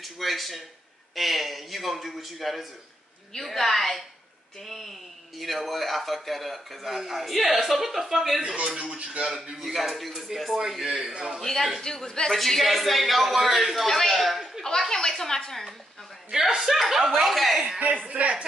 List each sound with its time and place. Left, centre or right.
0.0 s speech: centre
8.9 s speech: right
9.6 s speech: centre
11.4 s a woman's voice: centre
16.3 s speech: centre
17.7 s speech: right